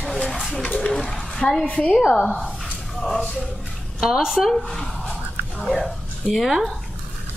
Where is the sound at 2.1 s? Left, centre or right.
Centre.